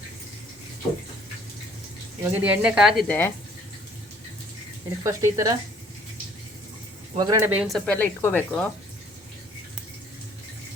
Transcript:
ಇವಾಗ ಇದು ಎಣ್ಣೆ ಕಾದಿದೆ. ಇದಕ್ಕೆ ಫಸ್ಟ್ ಈ ಥರ ಒಗ್ಗರಣೆ ಬೇವಿನ ಸೊಪ್ಪೆಲ್ಲ ಇಟ್ಕೋಬೇಕು.